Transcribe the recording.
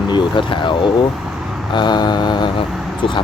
อยู่แถวๆ สุขา